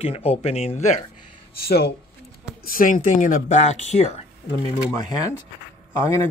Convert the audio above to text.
Opening there. So same thing in the back here. Let me move my hand. I'm going to